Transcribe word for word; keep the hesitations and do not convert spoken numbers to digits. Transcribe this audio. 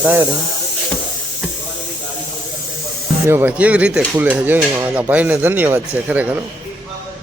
Tyre જો ભાઈ, કેવી રીતે ખુલે છે જોયું. આ ભાઈને ધન્યવાદ છે ખરેખર.